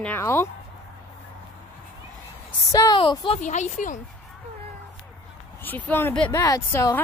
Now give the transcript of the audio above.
Now. So, Fluffy, how you feeling? She's feeling a bit bad, so.